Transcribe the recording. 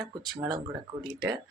കൊച്ചുങ്ങളും കൂടെ കൂടിയിട്ട്.